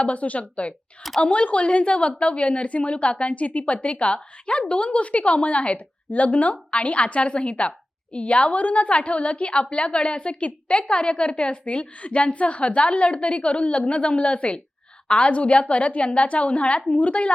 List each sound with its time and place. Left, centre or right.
0.0 s a woman's voice: left